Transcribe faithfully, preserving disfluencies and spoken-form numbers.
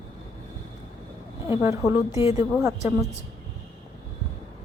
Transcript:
এবার হলুদ দিয়ে দেবো হাফ চামচ।